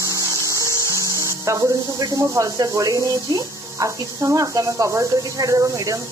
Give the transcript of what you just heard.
ସବୁ ଜିନିଷକୁ ଏଠି ମୁଁ ଭଲସେ ଗୋଳେଇ ନେଇଛି। ଆଉ କିଛି ସମୟ ଆକୁ ଆମେ କଭର କରିକି ଛାଡ଼ିଦେବା ମିଡ଼ିୟମ୍।